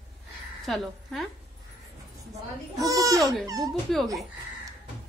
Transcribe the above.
चलो हैं, बुब्बू पियोगे? बुब्बू पियोगे?